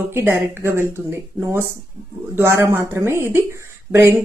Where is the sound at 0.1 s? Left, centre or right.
Right.